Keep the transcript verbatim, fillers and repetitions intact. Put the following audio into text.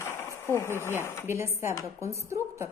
В кого є біля себе конструктор,